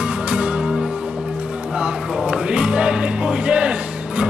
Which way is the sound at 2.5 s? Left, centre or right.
Right.